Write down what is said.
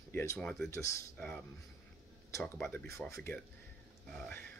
Yeah, I just wanted to just talk about that before I forget.